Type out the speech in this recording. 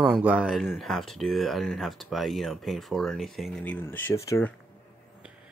I'm glad I didn't have to do it. I didn't have to buy, you know, paint for it or anything, and even the shifter.